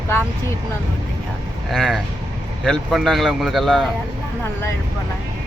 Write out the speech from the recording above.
காமிச்சு இட்டுன்னு வந்து விட்டீங்க. ஹெல்ப் பண்ணாங்களா உங்களுக்கெல்லாம்? எல்லாம் நல்லா ஹெல்ப் பண்ணாங்க.